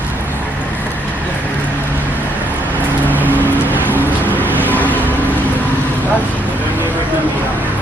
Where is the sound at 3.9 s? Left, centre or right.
Right.